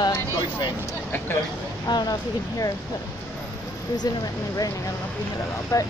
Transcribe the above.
I don't know if you can hear, but it was intermittently raining. I don't know if you can hear that well. But